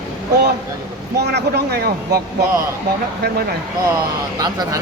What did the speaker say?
โอ้ มองอนาคตน้องไงเอาบอกนะแฟนมวยหน่อย ก็ตามสถาน